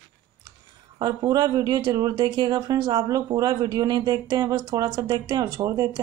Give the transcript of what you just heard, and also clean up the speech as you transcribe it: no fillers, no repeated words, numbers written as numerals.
और पूरा वीडियो ज़रूर देखिएगा फ्रेंड्स। आप लोग पूरा वीडियो नहीं देखते हैं, बस थोड़ा सा देखते हैं और छोड़ देते हैं।